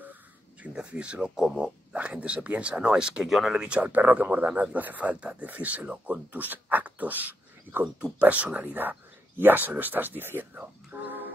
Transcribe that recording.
Sin decírselo como la gente se piensa. No, es que yo no le he dicho al perro que muerda a nadie. No hace falta decírselo con tus actos y con tu personalidad. Ya se lo estás diciendo.